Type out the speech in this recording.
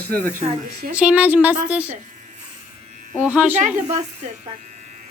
Bastırarak Şeyma. Kardeşim. Şeyma'cığım bastır. Bastır. Oha şey. Güzelce bastır bak.